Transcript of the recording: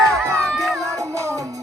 পাগলার মন।